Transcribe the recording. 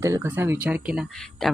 कसा विचार केला. त्या.